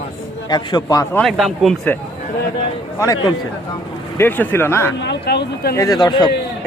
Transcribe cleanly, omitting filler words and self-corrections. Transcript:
105। অনেক দাম কমছে, অনেক কমছে। 150 ছিল না? এই যে দর্শক।